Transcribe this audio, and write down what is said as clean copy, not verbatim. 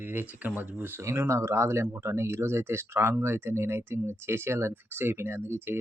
ఇదే chicken machboos. నేను నాకు రాదులే అనుకుంటాను. ఈ రోజు అయితే స్ట్రాంగ్ గా అయితే నేనైతే చేసేయాలని ఫిక్స్ అయిపోయినా. అందుకే.